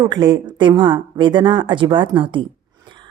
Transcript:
उठले तेव्हा वेदना अजिबात नव्हती.